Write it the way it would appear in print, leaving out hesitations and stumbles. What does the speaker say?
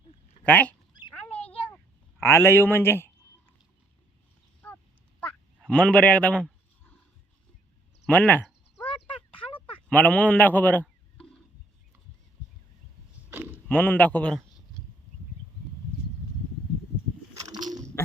काय आलं येऊ म्हणजे? म्हण बरं एकदा मग, म्हण ना मला, म्हणून दाखव बरं, म्हणून दाखव बरं.